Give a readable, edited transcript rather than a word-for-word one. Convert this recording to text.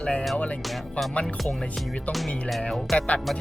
แล้วอะไรเงี้ยความมั่นคงในชีวิตต้องมีแล้ว แต่ตัดมา